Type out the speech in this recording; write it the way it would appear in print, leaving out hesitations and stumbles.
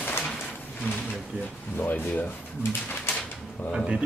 No idea. No idea. I did.